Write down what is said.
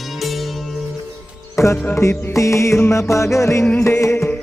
കത്തിത്തീർന്ന പകലിന്റെ.